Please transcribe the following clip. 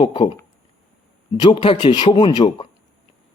পক্ষ। যোগ থাকছে শোভন যোগ।